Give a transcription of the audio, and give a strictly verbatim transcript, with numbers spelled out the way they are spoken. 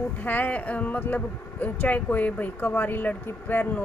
है, मतलब चाहे कोई भाई कवारी लड़की पहनो।